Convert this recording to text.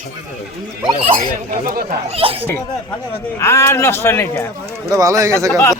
আর নষ্ট নেই। ওটা ভালো হয়ে গেছে।